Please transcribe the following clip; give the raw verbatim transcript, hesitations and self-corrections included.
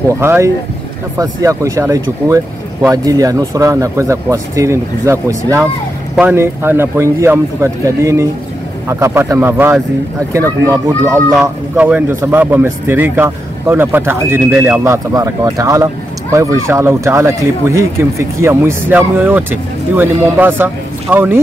Uko hai, nafasi yako inshallah ichukue kwa ajili ya nusra na kuweza kuwastiri ndugu zako Waislamu, kwani anapoingia mtu katika dini akapata mavazi, akienda kumwabudu Allah, ukawa ndio sababu amestirika, ukawa unapata ajiri mbele ya Allah tabaraka wa taala. Kwa hivyo inshallah taala, klipu hii ikimfikia Muislamu yoyote, iwe ni Mombasa au ni.